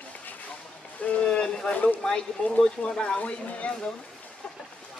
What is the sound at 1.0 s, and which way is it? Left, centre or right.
Boat, left.